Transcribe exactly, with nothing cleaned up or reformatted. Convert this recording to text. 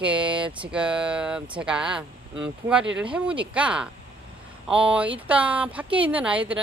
이렇게 지금 제가 음, 분갈이를 해보니까 어, 일단 밖에 있는 아이들은